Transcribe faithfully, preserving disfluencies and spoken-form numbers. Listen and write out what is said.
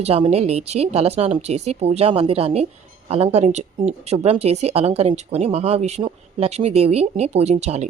జామునే లేచి తలస్నానం చేసి పూజా మందిరాన్ని అలంకరించు శుభ్రం చేసి అలంకరించుకొని మహావిష్ణు లక్ష్మీదేవిని పూజించాలి.